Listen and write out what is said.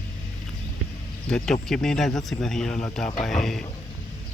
เดี๋ยวจบคลิปนี้ได้สัก10 นาทีแล้วเราจะไป